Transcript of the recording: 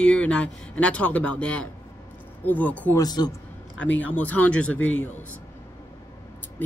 And I talked about that over a course of, I mean, almost hundreds of videos.